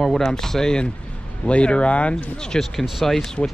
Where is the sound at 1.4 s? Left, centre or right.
Left.